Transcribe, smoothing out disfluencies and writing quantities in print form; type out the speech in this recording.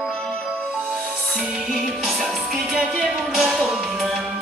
Sí, sabes que ya llevo un rato mirando.